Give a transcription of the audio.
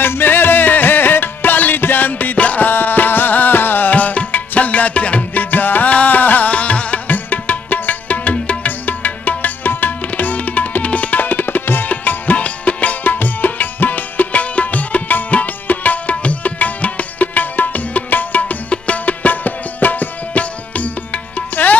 میرے کل جاندی دا، چھلا چاندی دا۔